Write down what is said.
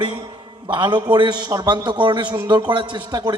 ভালো করে সর্বান্তকরণে সুন্দর করার চেষ্টা করে।